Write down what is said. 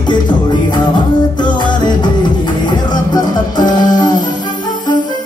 के थोड़ी हवा तो आने दे।